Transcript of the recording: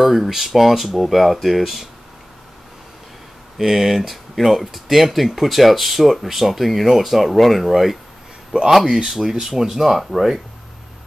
Responsible about this. And, you know, if the damn thing puts out soot or something, you know it's not running right. But obviously this one's not, right?